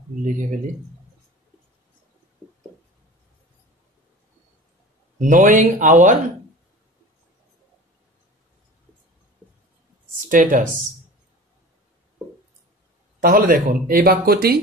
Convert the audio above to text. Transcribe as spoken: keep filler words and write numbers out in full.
লিখে ফেলি, knowing our status. তাহলে দেখুন এই বাক্যটি।